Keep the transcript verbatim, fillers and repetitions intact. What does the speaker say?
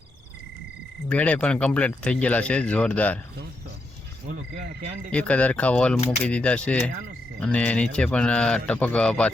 બેડે પણ કમ્પ્લીટ થઈ ગયેલા છે જોરદાર. એક જ હરખા વોલ મૂકી દીધા છે અને નીચે પણ ટપક.